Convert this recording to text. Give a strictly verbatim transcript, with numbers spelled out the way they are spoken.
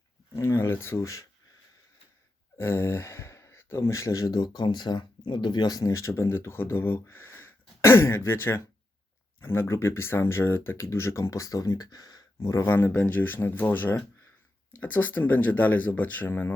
No ale cóż, e, to myślę, że do końca, no do wiosny jeszcze będę tu hodował. Jak wiecie, na grupie pisałem, że taki duży kompostownik murowany będzie już na dworze. A co z tym będzie dalej, zobaczymy. No.